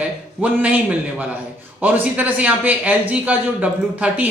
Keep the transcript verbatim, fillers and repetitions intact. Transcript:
वो नहीं मिलने वाला है। और उसी तरह से यहाँ पे एल जी का जो डब्ल्यू थर्टी।